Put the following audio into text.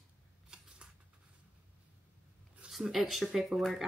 Some extra paperwork.